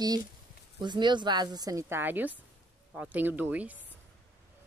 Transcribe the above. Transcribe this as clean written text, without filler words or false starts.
E os meus vasos sanitários, ó, tenho dois.